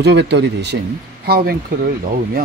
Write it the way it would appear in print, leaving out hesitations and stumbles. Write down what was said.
보조 배터리 대신 파워 뱅크를 넣으면.